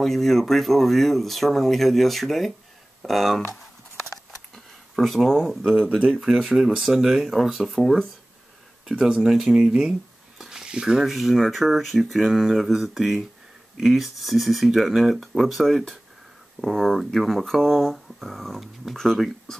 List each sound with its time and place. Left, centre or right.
0.0 s speech: centre
4.9 s speech: centre
8.9 s speech: centre
9.2 s speech: centre
9.6 s speech: centre
10.4 s a sound: centre
11.1 s speech: centre